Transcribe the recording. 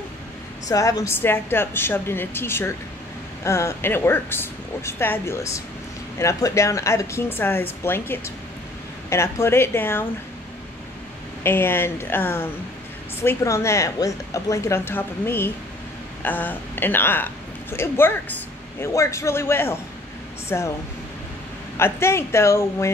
So I have them stacked up, shoved in a t-shirt, and it works. It works fabulous. And I put down, I have a king size blanket, and I put it down, and sleeping on that with a blanket on top of me, and it works. It works really well. So I think though, when